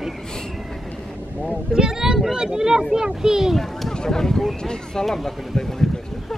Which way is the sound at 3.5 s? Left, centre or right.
Centre.